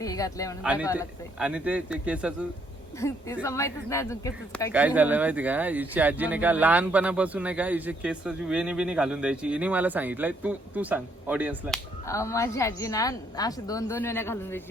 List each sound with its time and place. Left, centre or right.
0.0 s a woman's voice: centre
0.6 s speech: centre
3.0 s a woman's voice: centre
4.7 s speech: centre
12.0 s a woman's voice: centre